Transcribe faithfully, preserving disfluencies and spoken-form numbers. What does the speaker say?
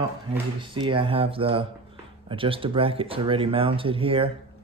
As you can see, I have the adjuster brackets already mounted here.